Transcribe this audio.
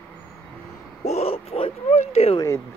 What's Ron doing?